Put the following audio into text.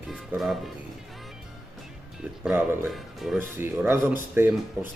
Якийсь корабль і відправили в Росію. Разом з тим.